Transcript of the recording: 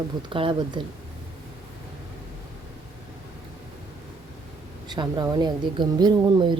भूतकाळाबद्दल. शामरावांनी अगदी गंभीर होऊन मयुरी.